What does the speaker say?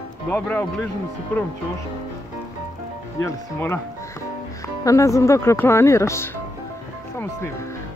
Dobro, evo, bližimo se prvom ćošku. Je li, Simona? A ne znam dokle planiraš. Samo snimaj.